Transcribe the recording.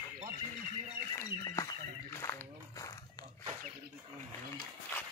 پَتہٕ چھُنہٕ أمِس نیران أتھی۔